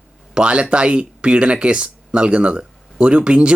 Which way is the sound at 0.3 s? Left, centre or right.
Centre.